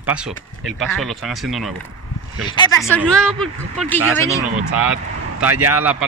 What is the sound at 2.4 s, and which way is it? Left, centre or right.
Speech, centre.